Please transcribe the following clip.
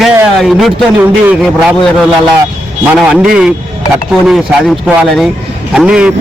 యూనిట్తో ఉండి రేపు రాబోయే రోజులలో మనం అన్ని కట్టుకొని సాధించుకోవాలని అన్ని.